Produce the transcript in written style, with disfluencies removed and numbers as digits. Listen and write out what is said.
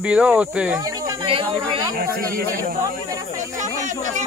Olvidó usted.